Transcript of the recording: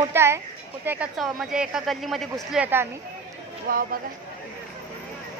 मोठा आहे. कुठे एका म्हणजे एका गल्लीमध्ये घुसलोय आता आम्ही. वाव, बघा.